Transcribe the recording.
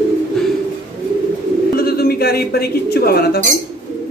তো তুমি গাড়ি বাড়ি কিচ্ছু পাবা না তখন।